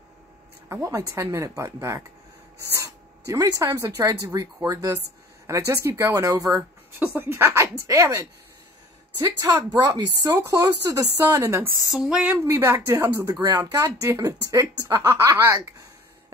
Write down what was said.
I want my 10-minute button back. Do you know how many times I've tried to record this and I just keep going over? Just like, God damn it. TikTok brought me so close to the sun and then slammed me back down to the ground. God damn it, TikTok.